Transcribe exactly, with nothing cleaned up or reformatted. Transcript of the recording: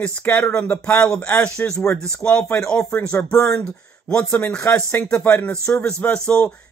Is scattered on the pile of ashes where disqualified offerings are burned. Once a mincha is sanctified in a service vessel,